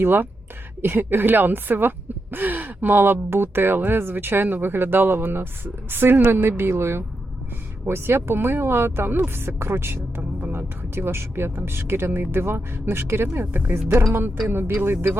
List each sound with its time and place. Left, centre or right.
0.0 s speech: right
10.2 s speech: right
10.8 s speech: right